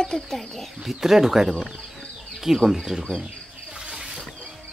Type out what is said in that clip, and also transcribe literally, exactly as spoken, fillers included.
ভিতরে ঢুকাই দেবো। কীরকম ভিতরে ঢুকাই?